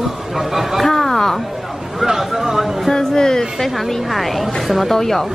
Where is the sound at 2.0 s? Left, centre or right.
Centre.